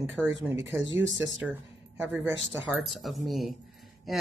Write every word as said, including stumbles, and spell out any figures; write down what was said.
Encouragement, because you, sister, have refreshed the hearts of me.